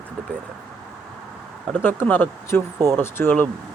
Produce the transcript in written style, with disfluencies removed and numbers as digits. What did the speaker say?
ഇതിന്റെ പേര്. അടുത്തൊക്കെ നിറച്ച് ഫോറസ്റ്റുകളും.